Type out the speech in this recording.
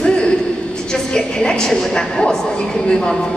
Food to just get connection with that horse, and you can move on from